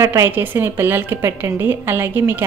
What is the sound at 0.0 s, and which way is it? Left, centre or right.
A woman's voice, right.